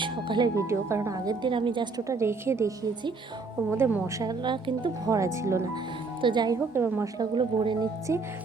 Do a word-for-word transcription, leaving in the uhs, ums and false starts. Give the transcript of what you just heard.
সকালের ভিডিও, কারণ আগের দিন আমি জাস্ট ওটা রেখে দেখিয়েছি, ওর মধ্যে মশলা কিন্তু ভরা ছিল না। তো যাই হোক, এবার মশলাগুলো ভরে নিচ্ছি।